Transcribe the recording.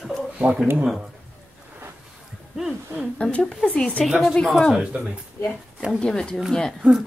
Like a woman. I'm too busy. He's taking every crumb. Doesn't he? Yeah. Don't give it to him yet.